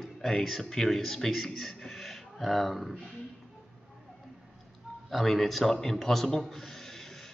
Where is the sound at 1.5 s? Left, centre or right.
Centre.